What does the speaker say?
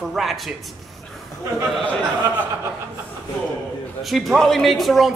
For ratchets. She probably makes her own.